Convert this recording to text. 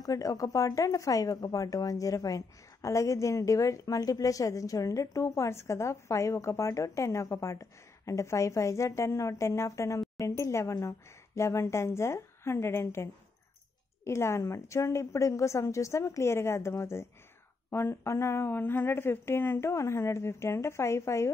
ఒక part and 5 ఒక part, 105. అలాగే దీన్ని డివైడ్ మల్టిప్లై చేద్దాం చూడండి. 2 పార్ట్స్ కదా, 5 ఒక పార్ట్, 10 ఒక పార్ట్, అంటే 5 5 జా 10, 10 ఆఫ్ 10 ఏంటి 11, 11 10 జా 110, ఇలా అనమాట. చూడండి ఇప్పుడు ఇంకో సమ్ చూస్తే మీకు క్లియర్గా అర్థమవుతుంది. 115 అంటే 115 అంటే 5 5.